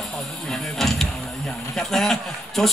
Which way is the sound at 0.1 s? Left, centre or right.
Centre.